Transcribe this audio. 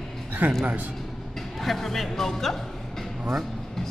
Nice. Peppermint mocha. All right.